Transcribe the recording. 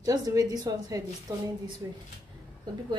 Just the way this one's head is turning this way. So people.